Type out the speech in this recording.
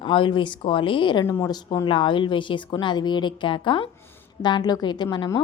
Oil వేసుకోవాలి. 2-3 స్పూన్ల oil వేసేసుకొని అది వేడెక్కాక దాంట్లోకి అయితే మనము